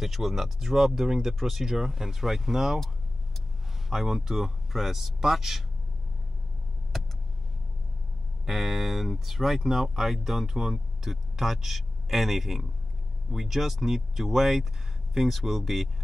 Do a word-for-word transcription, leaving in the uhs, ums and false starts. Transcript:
It will not drop during the procedure. And right now I want to press patch, and right now I don't want to touch anything. We just need to wait. Things will be